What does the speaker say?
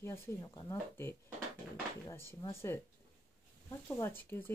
きやすいのかなっていう気がします。あとは地球。